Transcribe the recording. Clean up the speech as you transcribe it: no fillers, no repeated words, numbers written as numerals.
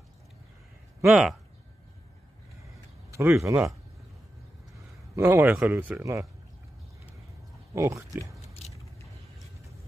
На! Рыжа, на. На, моя халюся, на. Ух ты.